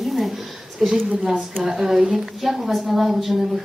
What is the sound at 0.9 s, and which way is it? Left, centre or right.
A woman's voice, centre.